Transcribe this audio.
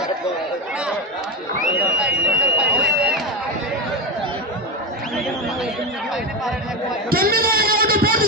9వ round పూర్తి.